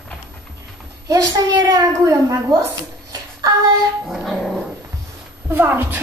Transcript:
Jeszcze nie reagują na głos, ale warczą.